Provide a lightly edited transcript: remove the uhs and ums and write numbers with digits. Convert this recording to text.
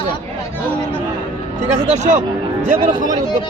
ঠিক আছে দর্শক, যে কোনো খামারি উদ্যোক্তা।